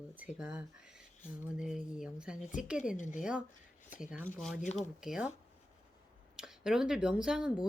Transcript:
제가 오늘 이 영상을 찍게 됐는데요. 제가 한번 읽어볼게요. 여러분들 명상은